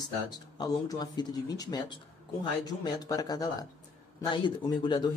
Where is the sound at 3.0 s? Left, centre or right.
Centre.